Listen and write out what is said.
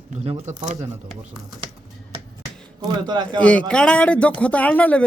ধনিয়া পাতা পাওয়া যায় না তো বর্ষণাতে। এ কাটাকাটি দক্ষতা আলনা লেভেল।